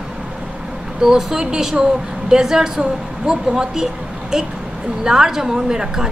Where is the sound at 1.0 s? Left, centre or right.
Centre.